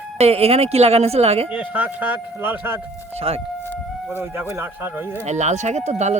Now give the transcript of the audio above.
এখানে কি লাগানো ছিল আগে? শাক, শাক, লাল শাক। শাক। ওই দেখো লাল শাক হয়েছে। লাল শাকের তো।